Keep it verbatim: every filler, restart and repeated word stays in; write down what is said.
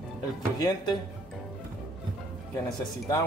El crujiente que necesitamos.